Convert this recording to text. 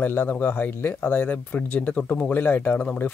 എല്ലാം നമുക്ക് ആ ഹൈറ്റിൽ, അതായത് ഫ്രിഡ്ജിന്റെ തൊട്ട് മുകളിലായിട്ടാണ് നമ്മുടെ.